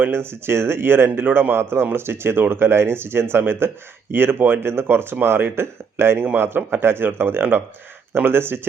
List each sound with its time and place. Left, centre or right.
0.0 s speech: right